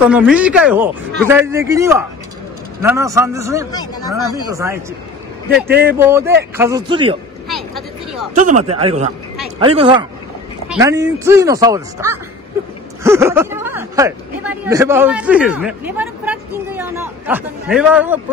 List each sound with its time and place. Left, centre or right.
0.1 s speech: centre
5.9 s speech: centre
7.4 s vehicle: centre
8.4 s speech: centre